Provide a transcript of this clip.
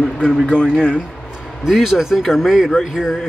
Going to be going in. These, I think, are made right here.